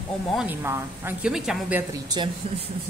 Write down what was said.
Omonima, anch'io mi chiamo Beatrice.